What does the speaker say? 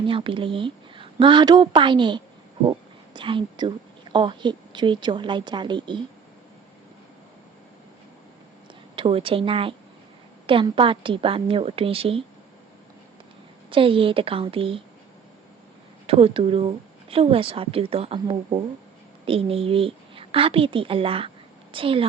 မြောက်ပြီးလျှင် ငါတို့ပိုင်တယ်ဟု ပြိုင်တူအော်ဟစ်ကြွေးကြော်လိုက်ကြလေ၏။ထိုအချိန်၌ကမ္ပဒီပမြို့အတွင်းရှိကြက်ရဲတကောင်သည် ထိုသူတို့လျှို့ဝှက်စွာပြုသောအမှုကိုသိနေ၍အားပေးသည့်အလားခြေ